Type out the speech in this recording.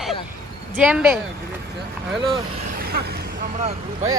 જેમ બે. હેલો ભાઈ.